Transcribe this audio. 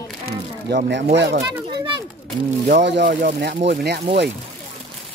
យកម្នាក់មួយកូនយកយកម្នាក់មួយម្នាក់មួយ។